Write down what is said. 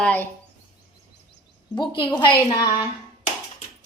Booking व्हायना.